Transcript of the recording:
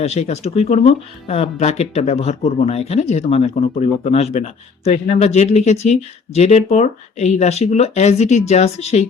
সেই কাজটুকুই করব, ব্র্যাকেটটা ব্যবহার করব না এখানে, যেহেতু মানের কোনো পরিবর্তন আসবে না। তো এখানে আমরা জেড লিখেছি, জেড এর পর এই রাশিগুলো as it is যা আছে সেই।